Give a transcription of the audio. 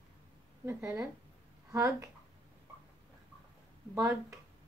مثلا hug، bug.